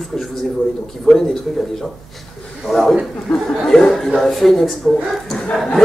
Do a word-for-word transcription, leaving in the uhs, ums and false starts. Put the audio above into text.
Que je vous ai volé. Donc il volait des trucs à des gens dans la rue, et il en a fait une expo.